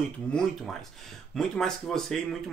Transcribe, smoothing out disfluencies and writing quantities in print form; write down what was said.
Muito mais. Muito mais que você e muito